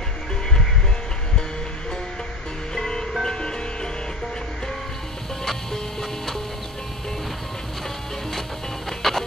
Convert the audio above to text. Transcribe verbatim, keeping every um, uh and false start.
(no speech)